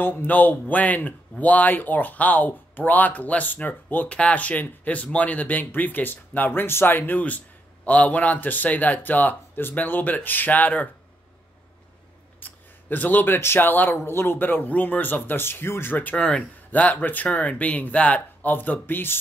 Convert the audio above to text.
Don't know when, why, or how Brock Lesnar will cash in his Money in the Bank briefcase. Now, Ringside News went on to say that there's been a little bit of chatter. There's a little bit of chat, a little bit of rumors of this huge return. That return being that of the Beast.